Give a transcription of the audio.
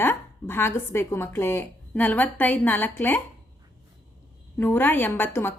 ಭಾಗಿಸ್ಬೇಕು ಮಕ್ಕಳೇ. 45 ನಾಲ್ಕಲೆ 180 ಮಕ್ಕಳೇ.